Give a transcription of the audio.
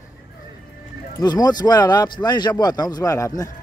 Nos Montes Guararapes, lá em Jaboatão dos Guararapes, né?